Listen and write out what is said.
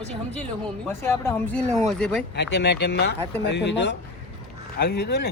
પછી સમજી લઉં હું. પછી આપણે સમજી લેવું અજયભાઈ. હાથે મેટમમાં. હાથે મેટમમાં. આવી ગયું ને.